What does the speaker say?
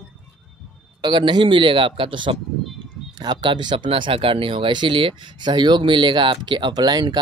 अगर नहीं मिलेगा आपका तो सब आपका भी सपना साकार नहीं होगा। इसीलिए सहयोग मिलेगा आपके अपलाइन का।